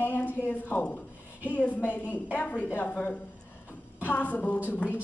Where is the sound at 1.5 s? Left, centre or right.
Left.